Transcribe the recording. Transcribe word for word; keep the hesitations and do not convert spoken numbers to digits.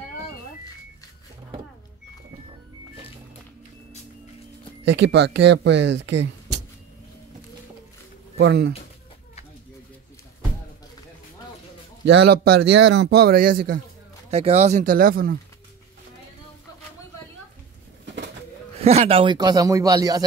Es que para qué, pues, que. Por... Ya lo perdieron, pobre Jessica. Se quedó sin teléfono. Anda muy cosa muy valiosa.